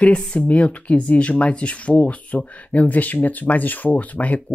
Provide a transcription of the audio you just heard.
crescimento que exige mais esforço, né, um investimento de mais esforço, mais recursos.